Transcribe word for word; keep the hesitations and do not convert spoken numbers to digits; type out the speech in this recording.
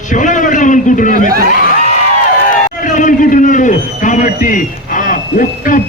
చెవులో పెడదామనుకుంటున్నాడు మిత్రులారా. పెడదామనుకుంటున్నాడు. కాబట్టి ఆ ఒక్క.